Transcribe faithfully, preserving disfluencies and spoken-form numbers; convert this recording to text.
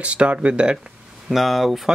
Let's start with that. Now first.